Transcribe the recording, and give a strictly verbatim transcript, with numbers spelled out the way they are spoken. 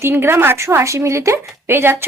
তিন গ্রাম আটশো আশি মিলিতে পেয়ে যাচ্ছ।